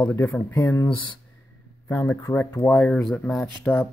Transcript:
All the different pins, found the correct wires that matched up.